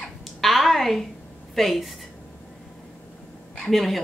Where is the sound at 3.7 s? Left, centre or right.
Centre.